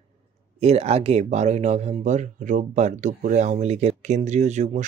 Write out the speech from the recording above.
এর আগে ১২ নভেম্বর রোববার দুপুরে আওয়ামী লীগের কেন্দ্রীয় যুগ্ম।